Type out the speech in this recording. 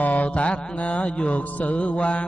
Tát Dược Sư Quang.